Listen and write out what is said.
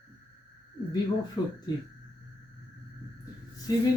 বিভব শক্তি। সিভিল।